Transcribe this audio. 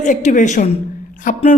Activation. আপনার।